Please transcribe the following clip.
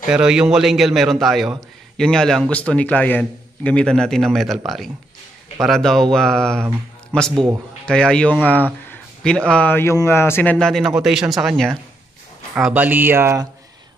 Pero yung wall angle meron tayo. Yun nga lang, gusto ni client, gamitan natin ng metal paring para daw mas buo. Kaya yung sinend natin ng quotation sa kanya, bali.